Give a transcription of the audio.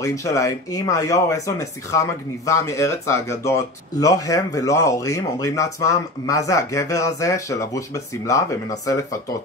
שלהם, אמא יואו, איזו נסיכה מגניבה מארץ האגדות. לא הם ולא ההורים אומרים לעצמם, מה זה הגבר הזה שלבוש בשמלה ומנסה לפתות.